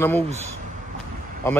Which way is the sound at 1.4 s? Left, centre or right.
Centre.